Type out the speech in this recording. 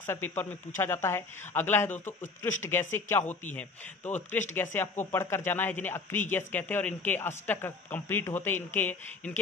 अक्सर पेपर में पूछा जाता है। अगला है दोस्तों, उत्कृष्ट गैसें क्या होती हैं? तो उत्कृष्ट गैसें आपको पढ़कर जाना है, जिन्हें अक्रिय गैस कहते हैं और इनके अष्टक कंप्लीट होते हैं, इनके।